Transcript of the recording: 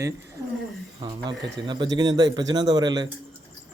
ആ, എന്നാ അപ്പച്ചി, എന്നാ അപ്പച്ചിക്ക് എന്താ, ഇപ്പച്ചിനെന്താ പറയല്ലേ?